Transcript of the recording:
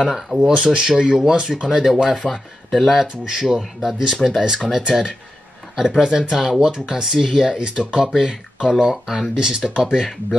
And I will also show you, once we connect the Wi-Fi, the light will show that this printer is connected. At the present time, what we can see here is to copy color, and this is to copy black.